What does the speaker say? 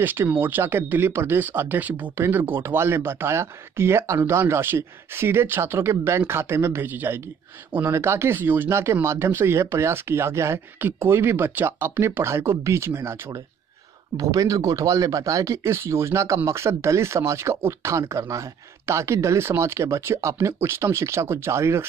ST मोर्चा के दिल्ली प्रदेश अध्यक्ष भूपेंद्र गोठवाल ने बताया कि यह अनुदान राशि सीधे छात्रों के बैंक खाते में भेजी जाएगी। उन्होंने कहा कि इस योजना के माध्यम से यह प्रयास किया गया है कि कोई भी बच्चा अपनी पढ़ाई को बीच में ना छोड़े। भूपेंद्र गोठवाल ने बताया कि इस योजना का मकसद दलित समाज का उत्थान करना है, ताकि दलित समाज के बच्चे अपनी उच्चतम शिक्षा को जारी रख।